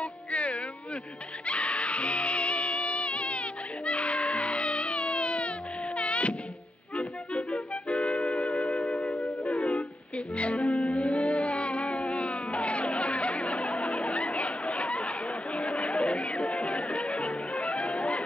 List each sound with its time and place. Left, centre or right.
0.0 s music: left